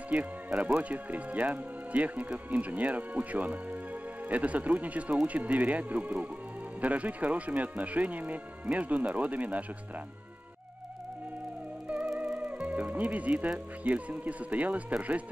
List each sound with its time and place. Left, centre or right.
0.1 s speech: right
12.6 s speech: right